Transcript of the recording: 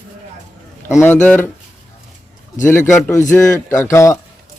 আমাদের জেলেঘাট হয়েছে টাকা।